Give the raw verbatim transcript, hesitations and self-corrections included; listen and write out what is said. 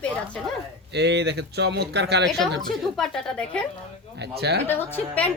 পেয়ে যাচ্ছেন, হ্যাঁ। এই দেখেন, চমৎকার কালেকশন। এটা হচ্ছে দুপাট্টাটা দেখেন। আচ্ছা। এটা হচ্ছে প্যান্ট।